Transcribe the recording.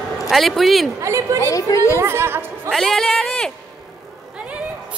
Allez Pauline. Allez Pauline. Allez, Pauline. Allez, allez, allez. Allez, allez.